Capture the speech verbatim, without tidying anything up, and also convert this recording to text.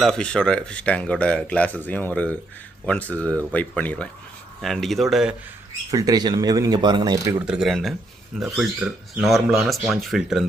எல்லா ஃபிஷ்ஷோட ஃபிஷ் டேங்கோட கிளாஸஸையும் ஒரு once vibe பண்ணிடுவேன். அண்ட் இதோட ஃபில்ட்ரேஷனுமே நீங்கள் பாருங்கள், நான் எப்படி கொடுத்துருக்குறேன்னு. இந்த ஃபில்டர் நார்மலான ஸ்பாஞ்ச் ஃபில்டர்.